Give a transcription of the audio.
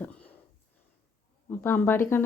അപ്പോൾ അമ്പാടിക്കണ്ണൻ.